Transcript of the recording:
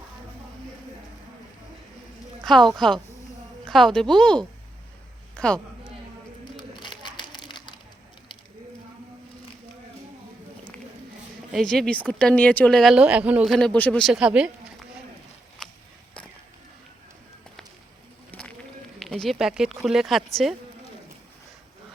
খাও খাও খাও দেবু, খাও। এই যে বিস্কুটটা নিয়ে চলে গেল, এখন ওখানে বসে বসে খাবে। এই যে প্যাকেট খুলে খাচ্ছে।